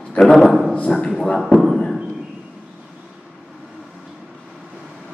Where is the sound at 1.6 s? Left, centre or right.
Centre.